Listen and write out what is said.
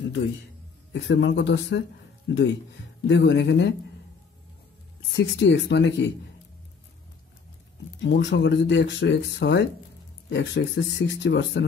2। X এর মান কত আসছে? 2। দেখুন এখানে 60x মানে কি, মূল সংখ্যাটা যদি 100x হয়, 100x এর 60%।